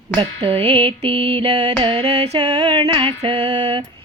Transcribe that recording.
भक्त येतील दर्शनास.